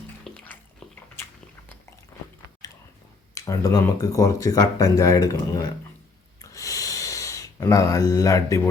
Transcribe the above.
എന്നിട്ട് നമുക്ക് കുറച്ച് കട്ടൻ ചായ എടുക്കണം. ഇങ്ങനെ കണ്ടാ നല്ല അടിപൊളി.